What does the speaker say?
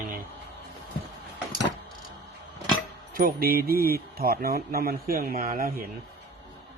ยังไง โชคดีที่ถอดน้ำมันเครื่องมาแล้วเห็น